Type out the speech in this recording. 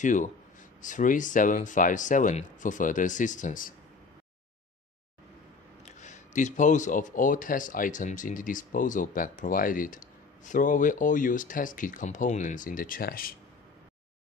2 3757 for further assistance. Dispose of all test items in the disposal bag provided. Throw away all used test kit components in the trash.